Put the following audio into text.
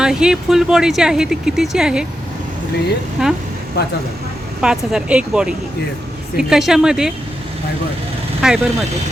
ही फुल body जी आहे ती कितीची आहे? कुठली? हां. 5000. 5000 एक बॉडी ही. ही कशामध्ये? फायबर. फायबरमध्ये.